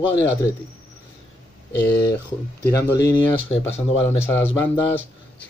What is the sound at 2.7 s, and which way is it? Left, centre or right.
Speech, centre.